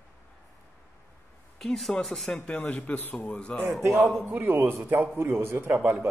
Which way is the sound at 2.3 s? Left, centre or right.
Centre.